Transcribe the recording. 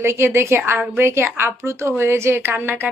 ছেলেকে দেখে আবেগে আপ্লুত হয়ে যে কান্নাকাটি।